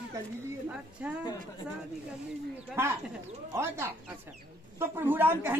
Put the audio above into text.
कर लीजिए ना। अच्छा, शादी कर लीजिए। हाँ, और का? अच्छा। तो प्रभु राम कहने।